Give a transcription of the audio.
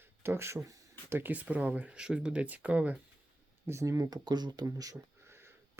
Так що такі справи. Щось буде цікаве. Зніму, покажу, тому що.